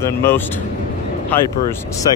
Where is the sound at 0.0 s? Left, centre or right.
Centre.